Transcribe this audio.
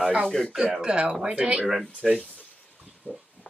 Oh, good girl. Ready? I think we're empty.